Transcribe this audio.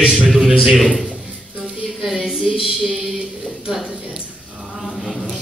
Pe Dumnezeu. În fiecare zi și toată viața.